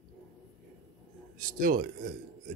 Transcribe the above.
Still a